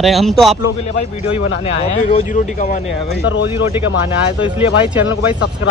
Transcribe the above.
अरे हम तो आप लोगों के लिए भाई वीडियो ही बनाने आए हैं, रोजी रोटी कमाने आए भाई, तो रोजी रोटी कमाने आए, तो इसलिए भाई चैनल को भाई सब्सक्राइब।